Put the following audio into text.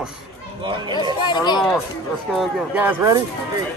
Let's try it again. Let's go again. Guys, ready?